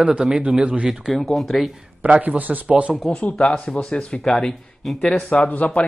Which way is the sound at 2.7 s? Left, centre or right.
Right.